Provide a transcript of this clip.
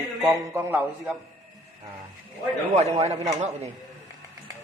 กองเหล้าสิครับ นัวจังหน่อยนะพี่น้องเนาะ มื้อนี้